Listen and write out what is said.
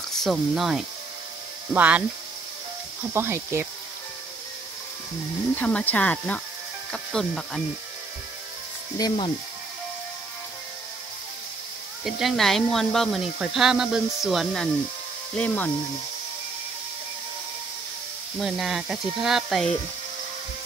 ส้มน้อย หวาน เขาบ่ให้เก็บ ธรรมชาติเนาะ กับต้นบักอันเลมอน เป็นจั่งใด ม่วนบ่มื้อนี้ ข้อยพามาเบิ่งสวนอันเลมอนมื้อนี้ มื้อหน้าก็สิพาไป